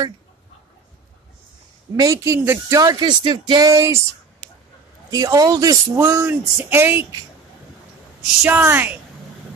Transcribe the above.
Making the darkest of days, the oldest wounds ache, shine.